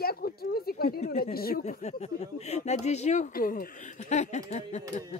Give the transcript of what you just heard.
Ya kutusi, kwa nini unajishuku? Najishuku.